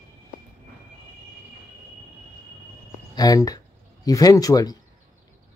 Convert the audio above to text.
And eventually.